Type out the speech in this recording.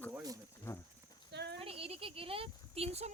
হ্যাঁ। আরে এদিকে গেলে 300।